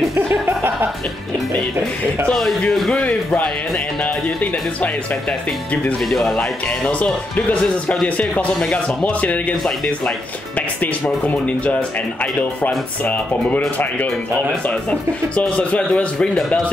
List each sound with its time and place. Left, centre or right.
0.1 s music: right
2.7 s speech: centre; by 4.9 s left
6.0 s speech: centre
6.9 s speech: left
8.5 s speech: centre
10.8 s speech: left